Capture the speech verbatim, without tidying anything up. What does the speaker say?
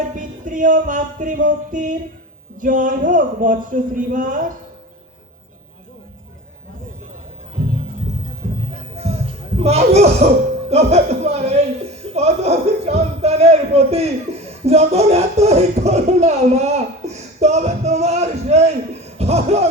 পিতৃ ও মাতৃভক্তির জয় হোক বৎস শ্রীবাস। মাগো, তবে তোমার এই অধম সন্তানের প্রতি যখন এতই করুণা মা, তবে তোমার সেই হর।